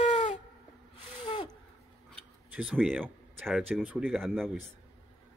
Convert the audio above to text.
죄송해요. 잘 지금 소리가 안 나고 있어요.